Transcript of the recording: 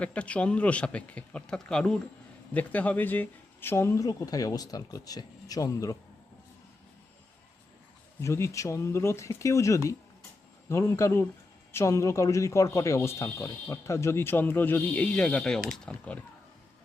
একটা চন্দ্র সাপেক্ষে, অর্থাৎ কারুর দেখতে হবে যে চন্দ্র কোথায় অবস্থান করছে। চন্দ্র যদি চন্দ্র থেকেও যদি ধরুন কারুর চন্দ্র কারুর যদি কর্কটে অবস্থান করে, অর্থাৎ যদি চন্দ্র যদি এই জায়গাটায় অবস্থান করে।